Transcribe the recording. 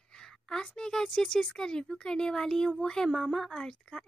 आज मैं गाइस जिस चीज़ का रिव्यू करने वाली हूँ वो है मामा अर्थ का।